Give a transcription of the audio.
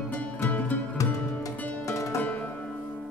(no speech)